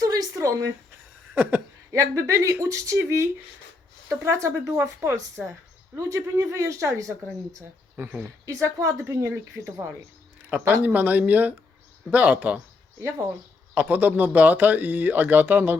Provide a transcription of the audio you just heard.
Której strony? Jakby byli uczciwi, to praca by była w Polsce. Ludzie by nie wyjeżdżali za granicę. I zakłady by nie likwidowali. A pani ma na imię Beata. Jawol. A podobno Beata i Agata, no.